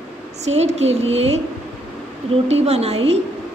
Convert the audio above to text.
सेठ के लिए रोटी बनाई।